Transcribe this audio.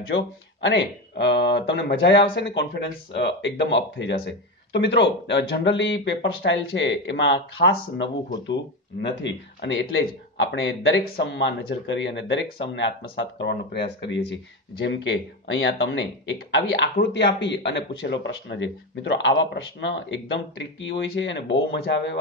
રાખજો અને તમને મજા આવશે ને કોન્ફિડન્સ એકદમ અપ થઈ જશે. તો મિત્રો, generally paper style છે એમાં ખાસ નવું હોતું નથી અને એટલે જ આપણે દરેક સમમાં નજર કરી અને દરેક સમને આત્મસાત કરવાનો પ્રયાસ કરીએ છીએ. જેમ કે અહીંયા તમને એક આવી આકૃતિ આપી અને પૂછેલો પ્રશ્ન છે. મિત્રો, આવા પ્રશ્ન એકદમ ટ્રિકી હોય છે અને બહુ મજા આવે.